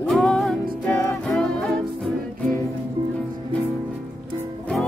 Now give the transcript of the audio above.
Und der Herbst beginnt.